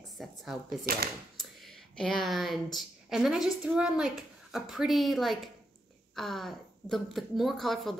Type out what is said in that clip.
That's how busy I am. And then I just threw on like a pretty, like, the more colorful.